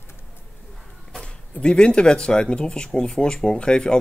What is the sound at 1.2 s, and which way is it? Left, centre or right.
Speech, centre.